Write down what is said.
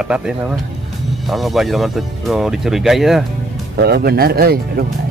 Ketat ya nama. Soalnya loba jelema nu dicurigai ya. Heeh, benar euy. Aduh.